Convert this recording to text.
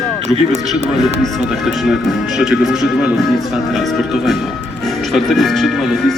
Drugiego skrzydła lotnictwa taktycznego, trzeciego skrzydła lotnictwa transportowego, czwartego skrzydła lotnictwa.